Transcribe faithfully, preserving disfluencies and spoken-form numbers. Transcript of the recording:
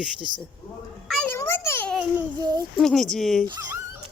Güçlüsün. Anne bu da inecek. Minicik.